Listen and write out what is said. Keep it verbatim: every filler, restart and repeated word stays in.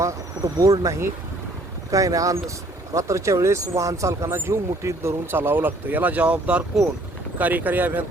कुठं बोर्ड नाही, काय नाही. अंद रात्रीच्या वेळेस वाहन चालकांना जीव मुठीत धरून चालावं लागतं. याला जबाबदार कोण? कार्यकारी अभियंता.